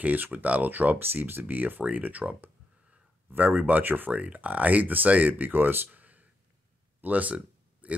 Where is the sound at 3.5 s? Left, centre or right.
Right.